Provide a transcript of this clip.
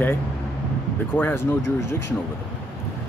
Okay? The court has no jurisdiction over them.